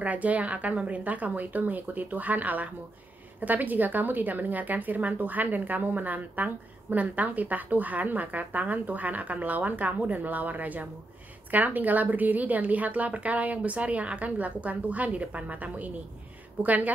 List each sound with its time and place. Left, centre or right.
0.0 s a woman's voice: right